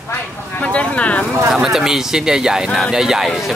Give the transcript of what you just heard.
มันจะหนาม มันจะมีชิ้นใหญ่ๆหนามใหญ่ๆใช่